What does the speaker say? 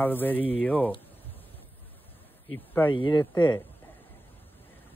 マルベリーをいっぱい入れて。